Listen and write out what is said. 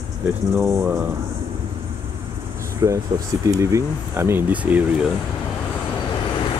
There's no stress of city living, I mean in this area.